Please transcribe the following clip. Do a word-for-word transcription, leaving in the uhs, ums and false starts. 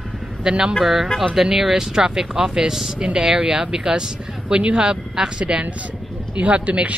The number of the nearest traffic office in the area, because when you have accidents, you have to make sure.